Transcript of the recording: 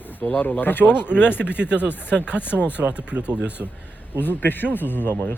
Dolar olarak Peki oğlum, başlıyor. Üniversite bitirdikten sonra sen kaç zaman sonra artık pilot oluyorsun? Uzun bekliyor musun uzun zaman?